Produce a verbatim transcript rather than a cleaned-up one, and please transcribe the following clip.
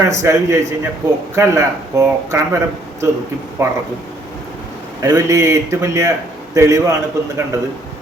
ഫാൻസുകാർ വിചാരിച്ചു കഴിഞ്ഞാൽ കൊക്കല്ല, കോക്കാൻ വരെ തെറുക്കി പറക്കും. അത് വലിയ ഏറ്റവും വലിയ തെളിവാണ് ഇപ്പം ഇന്ന് കണ്ടത്.